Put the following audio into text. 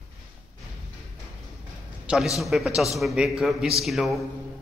40 रुपये, 50 रुपये bag, 20 kilo.